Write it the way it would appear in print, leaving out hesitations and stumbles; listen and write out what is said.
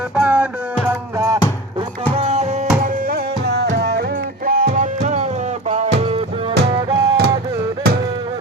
पांडुरंगा, रुक्माई वल्लभ राईच्या वल्लभ पायी.